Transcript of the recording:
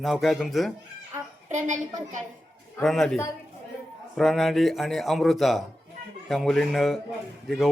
नाव काय तुमचं? प्रणाली परकाळे. प्रणाली. प्रणाली आणि अमृता ह्या मुलींना जे गहू.